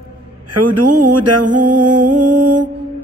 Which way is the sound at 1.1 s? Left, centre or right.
Right.